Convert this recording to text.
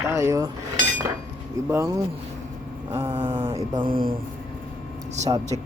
Tayo ibang subject.